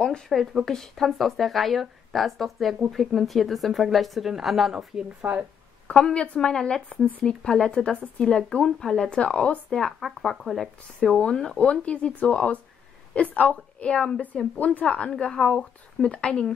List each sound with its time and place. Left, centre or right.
0.3 s speech: centre
5.2 s speech: right
5.9 s a woman's voice: left
6.5 s speech: centre
7.7 s speech: left
9.2 s speech: left; by 10.7 s centre
11.0 s a woman's voice: centre
14.6 s a woman's voice: left